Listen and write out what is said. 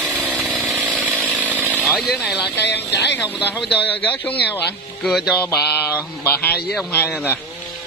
Ở dưới này là cây ăn trái không, người ta không cho rớt xuống nha bạn. Cưa cho bà hai với ông hai này nè.